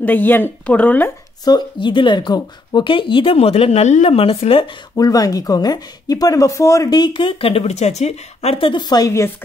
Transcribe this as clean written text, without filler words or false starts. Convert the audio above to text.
இந்த என் போடுறோம்ல, ஸோ இதில் இருக்கும். ஓகே, இதை முதல்ல நல்ல மனசில் உள்வாங்கிக்கோங்க. இப்போ நம்ம 4Dக்கு கண்டுபிடிச்சாச்சு. அடுத்தது 5Sக்கு.